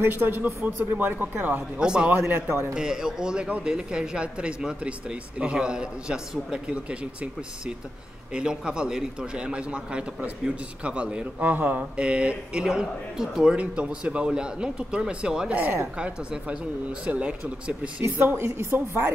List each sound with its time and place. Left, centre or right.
0.0 s a man's voice: right
1.8 s speech: centre
2.0 s speech: right
2.7 s a man's voice: centre
8.3 s a man's voice: centre
13.6 s speech: right
15.6 s speech: right
16.0 s a man's voice: centre
18.2 s a woman's voice: right